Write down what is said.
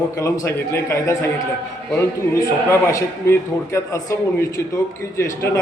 कलम सांगितले, कायदा सांगितला, परंतु सोप्या भाषेत मी थोडक्यात असं म्हणू इच्छितो की ज्येष्ठ.